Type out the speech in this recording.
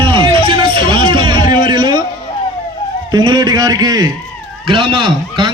రాష్ట్ర మంత్రివర్యులు పొంగులేటి గారికి గ్రామ.